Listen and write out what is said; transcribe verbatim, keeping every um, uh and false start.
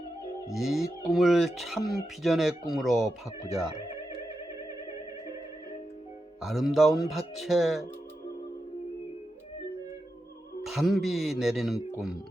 이 꿈을 참 비전의 꿈으로 바꾸자. 아름다운 밭에 단비 내리는 꿈.